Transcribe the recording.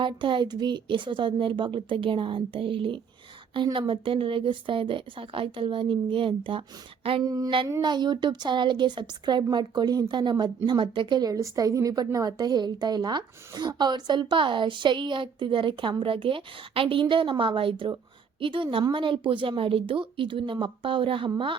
ಮಾಡ್ತಾ ಇದ್ವಿ, ಎಷ್ಟೊತ್ತಾದ್ಮೇಲೆ ಬಾಗಿಲು ತೆಗಿಯೋಣ ಅಂತ ಹೇಳಿ. ಆ್ಯಂಡ್ ನಮ್ಮ ಅತ್ತೆನ ರೇಗಿಸ್ತಾ ಇದ್ದೆ, ಸಾಕಾಯ್ತಲ್ವ ನಿಮಗೆ ಅಂತ. ಆ್ಯಂಡ್ ನನ್ನ ಯೂಟ್ಯೂಬ್ ಚಾನಲ್ಗೆ ಸಬ್ಸ್ಕ್ರೈಬ್ ಮಾಡ್ಕೊಳ್ಳಿ ಅಂತ ನಮ್ಮ ಅತ್ತೆ ಕೈಲಿ ಹೇಳಿಸ್ತಾ ಇದ್ದೀನಿ. ಬಟ್ ನಮ್ಮ ಅತ್ತೆ ಹೇಳ್ತಾ ಇಲ್ಲ, ಅವ್ರು ಸ್ವಲ್ಪ ಶೈ ಆಗ್ತಿದ್ದಾರೆ ಕ್ಯಾಮ್ರಾಗೆ. ಆ್ಯಂಡ್ ಹಿಂದೆ ನಮ್ಮ ಮಾವ ಇದ್ದರು. ಇದು ನಮ್ಮ ಮನೇಲಿ ಪೂಜೆ ಮಾಡಿದ್ದು. ಇದು ನಮ್ಮ ಅಪ್ಪ ಅವರ ಅಮ್ಮ.